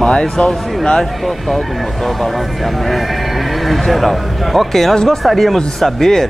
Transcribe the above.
Mais a usinagem total do motor, balanceamento, tudo em geral. Ok, nós gostaríamos de saber